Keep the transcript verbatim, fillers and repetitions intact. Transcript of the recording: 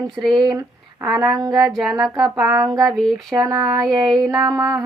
శ్రీం అనంగజనకపాంగవీక్షణాయై నమః.